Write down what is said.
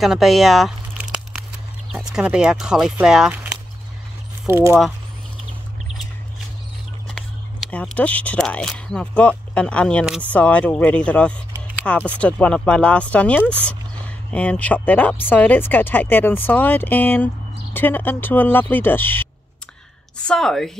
That's going to be our cauliflower for our dish today. And I've got an onion inside already that I've harvested, one of my last onions, and chopped that up. So let's go take that inside and turn it into a lovely dish. So